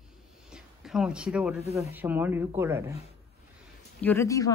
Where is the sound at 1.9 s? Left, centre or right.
Centre.